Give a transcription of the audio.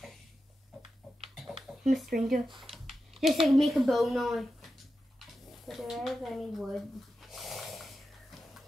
I'm a stranger. Just like make a bow now. But do I have any wood?